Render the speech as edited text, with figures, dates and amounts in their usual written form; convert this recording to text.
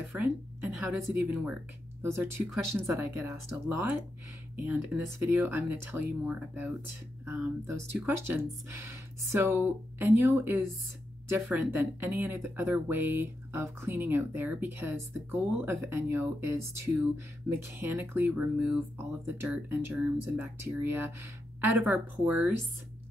Different, and how does it even work? Those are two questions that I get asked a lot, and in this video I'm going to tell you more about those two questions. So Enyo is different than any other way of cleaning out there because the goal of Enyo is to mechanically remove all of the dirt and germs and bacteria out of our pores.